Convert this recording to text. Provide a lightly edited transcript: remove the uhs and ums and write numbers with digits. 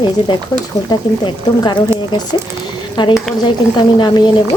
এই যে দেখো ঝোলটা কিন্তু একদম গাঢ় হয়ে গেছে। আর এই পর্যায়ে কিন্তু আমি নামিয়ে নেব।